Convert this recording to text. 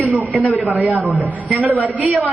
എന്നവർ പറയാറുണ്ട്. ഞങ്ങൾ വർഗീയവാ.